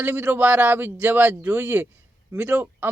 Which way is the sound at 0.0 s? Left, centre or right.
Right.